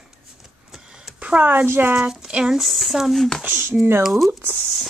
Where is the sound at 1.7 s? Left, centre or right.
Right.